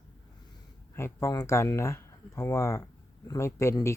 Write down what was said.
ให้ป้องกันนะ เพราะว่าไม่เป็นดี